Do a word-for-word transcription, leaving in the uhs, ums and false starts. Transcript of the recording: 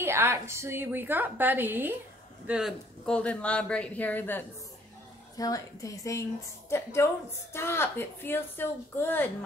Actually, we got Buddy, the golden lab right here, that's telling, saying, don't stop, it feels so good.